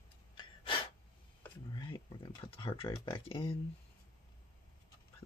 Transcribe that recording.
Alright, we're going to put the hard drive back in. Put